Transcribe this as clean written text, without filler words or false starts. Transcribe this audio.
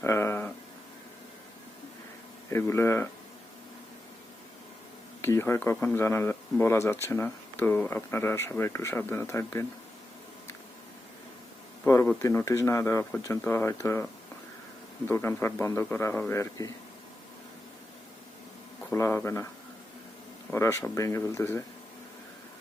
এগুলা কি হয় কখন জানা বলা যাচ্ছে না। তো আপনারা সবাই একটু সাবধানে থাকবেন। পরবর্তী নোটিশ না দেওয়া পর্যন্ত হয়তো দোকানপাট বন্ধ করা হবে আর কি, খোলা হবে না। ওরা সব ভেঙে ফেলতেছে।